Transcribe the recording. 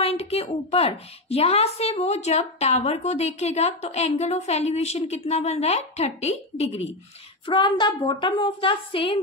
Point के ऊपर यहां से वो जब टावर को देखेगा तो angle of elevation कितना बन रहा है? 30 degree. From the bottom of the same